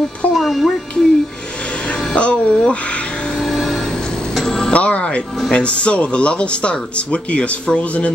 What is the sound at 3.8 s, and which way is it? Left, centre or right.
Music, centre.